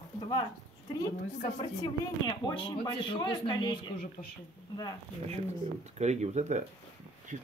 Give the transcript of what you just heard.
Два, три. Сопротивление очень Вот большое, коллеги. Уже пошел. Да. Значит, коллеги, вот это.